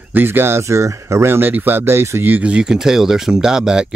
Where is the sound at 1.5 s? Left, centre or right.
Right.